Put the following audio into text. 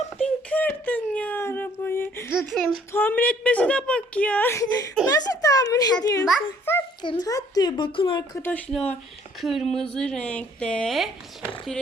Yaptın, kırdın ya arabayı. Tutayım. Tamir etmesine bak ya. Nasıl tamir ediyorsun? Bak sattım. Hadi bakın arkadaşlar. Kırmızı renkte.